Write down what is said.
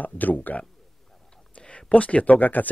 Druga. Poslije toga kad se